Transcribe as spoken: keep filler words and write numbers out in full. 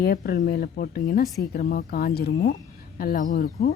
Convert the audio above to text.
April மேலே போட்டிங்கன்னா சீக்கிரமாக காஞ்சிருமோ, நல்லாவும் இருக்கும்.